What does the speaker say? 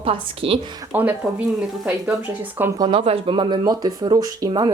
Opaski. One powinny tutaj dobrze się skomponować, bo mamy motyw róż i mamy